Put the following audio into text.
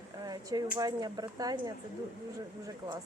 Чаювання, братання — це дуже, дуже класно.